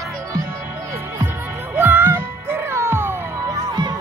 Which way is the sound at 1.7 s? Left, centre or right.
Right.